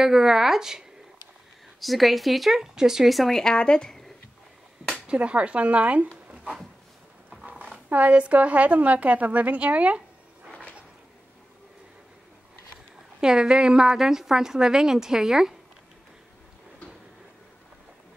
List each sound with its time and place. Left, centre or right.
0.0 s a woman's voice: centre
3.2 s speech: centre
3.5 s speech: centre
4.9 s a woman's voice: right
7.9 s a woman's voice: right
13.2 s a woman's voice: centre